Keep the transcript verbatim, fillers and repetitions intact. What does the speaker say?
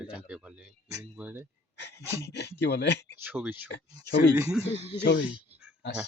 যাকে বলে কি বলে? কি বলে? ছবি ছবি। ছবি ছবি।